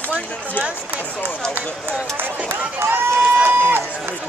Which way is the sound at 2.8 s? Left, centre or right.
Right.